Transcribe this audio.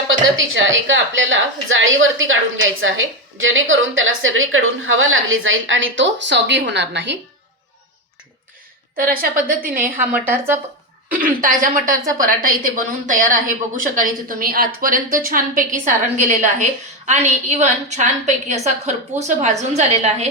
पद्धतीच्या एका आपल्याला जाळीवरती काढून घ्यायचा आहे, जेणेकरून त्याला सगळीकडून हवा लागली जाईल आणि तो सॉगी होणार नाही. तर अशा पद्धतीने हा ताज्या मटारचा पराठा इथे बनवून तयार आहे. बघू शकाल इथे तुम्ही आतपर्यंत छानपैकी सारण गेलेलं आहे आणि इवन छानपैकी असा खरपूस भाजून झालेला आहे.